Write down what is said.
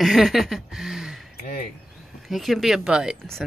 Hey. He can be a butt.